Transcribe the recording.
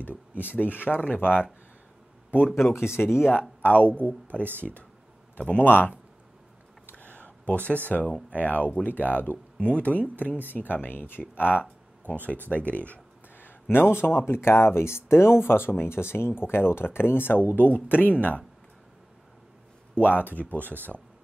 E se deixar levar pelo que seria algo parecido. Então vamos lá. Possessão é algo ligado muito intrinsecamente a conceitos da igreja. Não são aplicáveis tão facilmente assim em qualquer outra crença ou doutrina o ato de possessão.